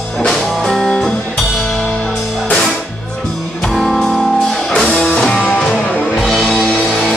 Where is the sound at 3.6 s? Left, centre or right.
Centre.